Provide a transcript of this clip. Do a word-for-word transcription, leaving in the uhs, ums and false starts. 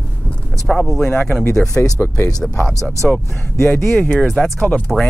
It's probably not gonna be their Facebook page that pops up. So the idea here is that's called a brand.